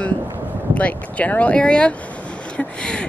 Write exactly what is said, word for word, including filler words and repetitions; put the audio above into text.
Like general area.